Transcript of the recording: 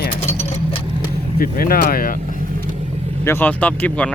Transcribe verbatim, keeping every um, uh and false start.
เนี่ย ปิดไม่ได้อะ เดี๋ยวขอ stop คลิปก่อนนะ